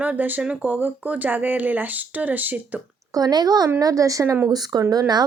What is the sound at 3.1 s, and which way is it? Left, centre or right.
A woman's voice, right.